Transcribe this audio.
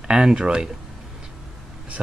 Android.